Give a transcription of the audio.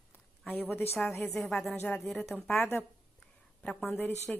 Aí eu vou deixar reservada na geladeira tampada pra quando ele chegar.